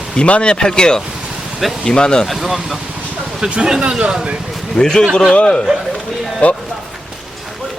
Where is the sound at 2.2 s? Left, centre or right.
Centre.